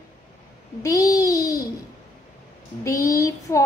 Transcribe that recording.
D. D for